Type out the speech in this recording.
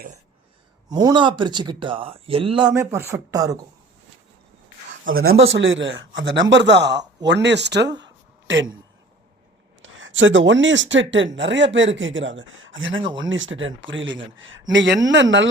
மூணாக பிரிச்சுக்கிட்டா எல்லாமே பர்ஃபெக்டாக இருக்கும். அந்த நம்பர் சொல்லிடுறேன். அந்த நம்பர் தான் 1:10. ஸோ இந்த 1:10 நிறைய பேர் கேட்குறாங்க, அது என்னங்க 1:10 புரியலைங்க. நீ என்ன நல்ல